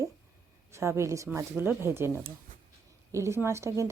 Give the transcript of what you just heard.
সব ইলিশ মাছগুলো ভেজে নেব। ইলিশ মাছটা কিন্তু